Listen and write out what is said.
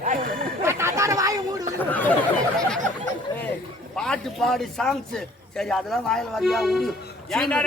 தாத்தாட வாயை மூடு. ஏய், பாட்டு பாடு, சாங்ஸ். சரி, அதெல்லாம் வாயில வரலையா விடு. ஏன்டா?